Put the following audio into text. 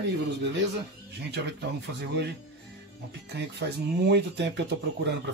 Carnívoros, beleza? Gente, olha o que nós vamos fazer hoje. Uma picanha que faz muito tempo que eu tô procurando para